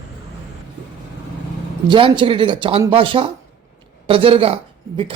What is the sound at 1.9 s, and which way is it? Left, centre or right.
A man's voice, centre.